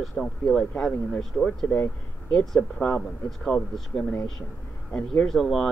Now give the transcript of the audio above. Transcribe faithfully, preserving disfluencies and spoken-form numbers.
Don't feel like having in their store today, it's a problem. It's called discrimination. And here's a law.